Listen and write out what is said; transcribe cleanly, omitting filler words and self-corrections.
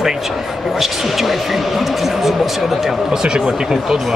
Frente. Eu acho que surtiu efeito, tanto que fizemos o Bom Senhor do Tempo. Você chegou aqui com todo